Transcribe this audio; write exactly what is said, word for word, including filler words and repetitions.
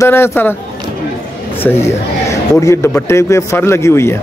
है सारा, सही है। और ये दुपट्टे के फर लगी हुई है।